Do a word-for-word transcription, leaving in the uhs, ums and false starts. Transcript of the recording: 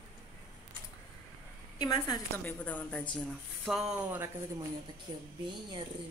E mais tarde também vou dar uma andadinha lá fora. A casa de manhã tá aqui, ó, bem.